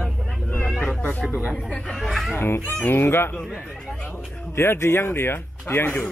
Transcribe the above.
Kretek gitu kan? Enggak. Dia Dieng, dia. Dieng juga.